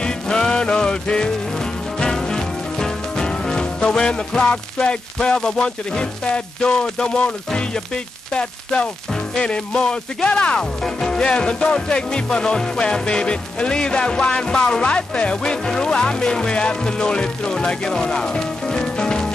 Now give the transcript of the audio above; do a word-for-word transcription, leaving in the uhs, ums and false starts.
Eternity. So when the clock strikes twelve, I want you to hit that door. Don't want to see your big fat self anymore. So get out. Yes, and don't take me for no square, baby. And leave that wine bottle right there. We're through. I mean, we're absolutely through. Now get on out.